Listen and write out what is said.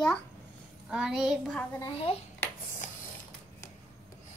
और एक भागना है।